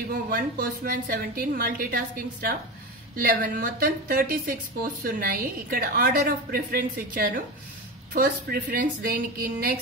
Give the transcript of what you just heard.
1, postman 17, multi tasking staff 11. మొత్తం 36 posts ఉన్నాయి. ఇక్కడ order of preference ఇచ్చారు. ఫస్ట్ ప్రిఫరెన్స్ దేనికి, నెక్స్ట్.